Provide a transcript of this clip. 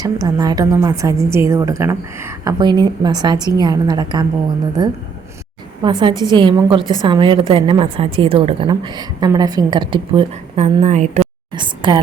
നന്നായിട്ടൊന്ന് മസാജും ചെയ്ത് കൊടുക്കണം. അപ്പോൾ ഇനി മസാജിങ് ആണ് നടക്കാൻ പോകുന്നത്. മസാജ് ചെയ്യുമ്പം കുറച്ച് സമയമെടുത്ത് തന്നെ മസാജ് ചെയ്ത് കൊടുക്കണം. നമ്മുടെ ഫിംഗർ ടിപ്പ് നന്നായിട്ട്.